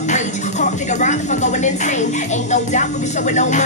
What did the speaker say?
Rage. Can't figure out if I'm going insane. Ain't no doubt we be showing no.